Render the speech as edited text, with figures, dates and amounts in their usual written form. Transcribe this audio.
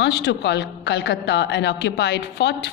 Marched to Calcutta and occupied Fort